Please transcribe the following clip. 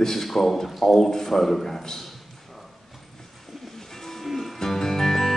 This is called Old Photographs.